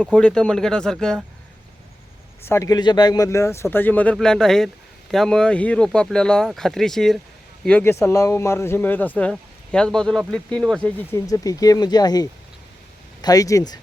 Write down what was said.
खोड येतं मनगटासारखं 60 किलोच्या बॅगमधलं. स्वतःचे मदर प्लांट आहेत, त्यामुळं ही रोपं आपल्याला खात्रीशीर योग्य सल्ला व मार्गदर्शन मिळत असतं. ह्याच बाजूला आपली 3 वर्षाची चिंच पिके म्हणजे आहे थाई चिंच.